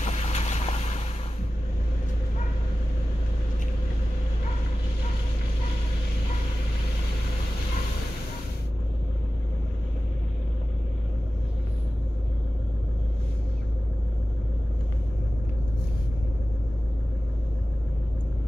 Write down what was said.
(no speech)